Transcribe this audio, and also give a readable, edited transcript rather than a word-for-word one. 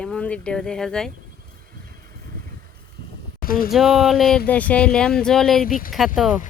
মন্দিরটাও দেখা যায়। জলের দেশে এলাম, জলের বিখ্যাত।